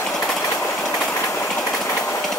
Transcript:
(no speech)